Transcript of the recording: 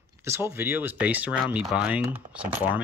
This whole video is based around me buying some farm